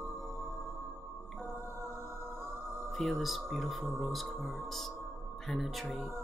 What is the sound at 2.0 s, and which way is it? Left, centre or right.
Music, right.